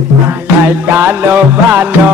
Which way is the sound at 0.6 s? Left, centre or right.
Right.